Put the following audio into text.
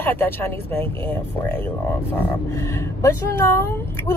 I had that Chinese bang in for a long time. But you know, we